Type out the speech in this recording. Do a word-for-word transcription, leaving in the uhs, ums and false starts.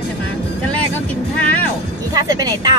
ใช่ไหมจะแรกก็กินข้าว กินข้าวเสร็จไปไหนต่อ